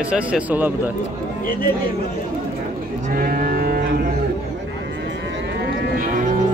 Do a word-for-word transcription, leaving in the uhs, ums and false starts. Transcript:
Се сола буда.